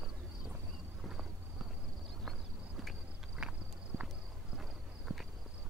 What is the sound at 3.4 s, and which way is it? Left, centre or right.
Walk, centre.